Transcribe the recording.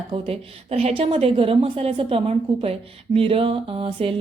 दाखवते. तर ह्याच्यामध्ये गरम मसाल्याचं प्रमाण खूप आहे. मिरं असेल.